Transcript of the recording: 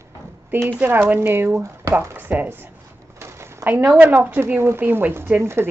These are our new boxes. I know a lot of you have been waiting for